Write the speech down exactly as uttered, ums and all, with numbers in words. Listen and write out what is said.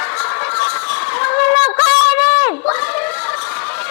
Located.